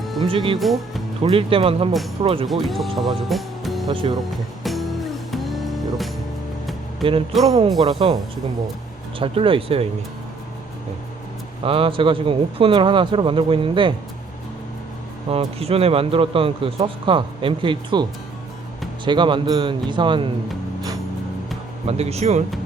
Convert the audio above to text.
움직이고 돌릴 때만 한번 풀어주고 이쪽 잡아주고 다시 요렇게 요렇게. 얘는 뚫어 놓은 거라서 지금 뭐 잘 뚫려 있어요 이미. 네. 아, 제가 지금 오픈을 하나 새로 만들고 있는데 기존에 만들었던 그 서스카 MK2 제가 만든 이상한 만들기 쉬운.